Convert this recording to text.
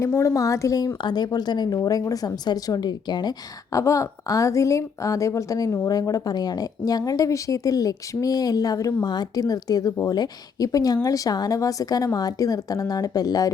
അനുമോളും ആദിലയും അതേപോലെ തന്നെ നൂറയും കൂടെ സംസാരിച്ചുകൊണ്ടിരിക്കുകയാണ്. അപ്പോൾ ആദിലയും അതേപോലെ തന്നെ നൂറയും കൂടെ പറയുകയാണ്, ഞങ്ങളുടെ വിഷയത്തിൽ ലക്ഷ്മിയെ എല്ലാവരും മാറ്റി നിർത്തിയതുപോലെ ഇപ്പം ഞങ്ങൾ ഷാനവാസിക്കാനെ മാറ്റി നിർത്തണം എന്നാണ് ഇപ്പം എല്ലാവരും.